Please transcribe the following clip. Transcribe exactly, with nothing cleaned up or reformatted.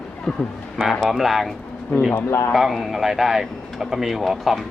มาพร้อมราง มีหอมลาง กล้องอะไรได้ แล้วก็มีหัวคอม